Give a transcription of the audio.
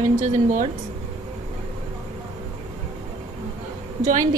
Inches inwards. Join the